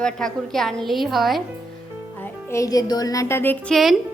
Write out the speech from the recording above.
এবার ঠাকুরকে আনলেই হয়। আর এই যে দোলনাটা দেখছেন,